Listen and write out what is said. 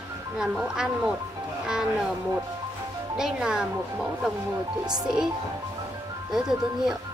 Là mẫu An1 AN1. Đây là một mẫu đồng hồ Thụy Sĩ tới từ thương hiệu.